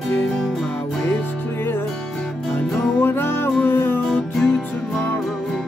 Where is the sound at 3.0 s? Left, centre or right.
Left.